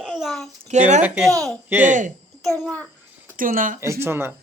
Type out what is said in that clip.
কে ওটা? কে? কে? চোনা। এই সোনা।